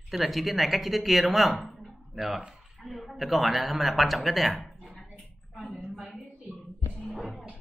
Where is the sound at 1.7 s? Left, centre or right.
Centre.